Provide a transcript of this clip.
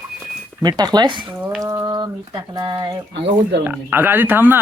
मीठ टाकलायस? हो, मीठ टाकलाय. अगं आधी थांब ना.